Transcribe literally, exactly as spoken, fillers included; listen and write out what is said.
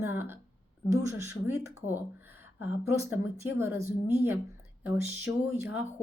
Дуже швидко, просто миттєво розуміє, що я хочу.